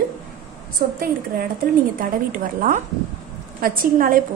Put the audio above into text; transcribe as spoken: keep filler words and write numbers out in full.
சொத்தை இருக்கிற இடத்துல நீங்கள் தடவிட்டு வரலாம். வச்சிங்கனாலே போதும்.